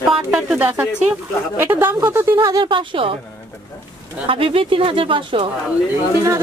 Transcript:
পাটটা একটু দেখাচ্ছি। এটার দাম কত? 3500। হাবিবি 3500।